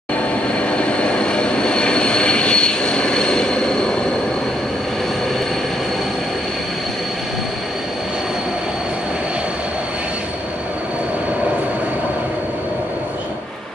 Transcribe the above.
(no speech)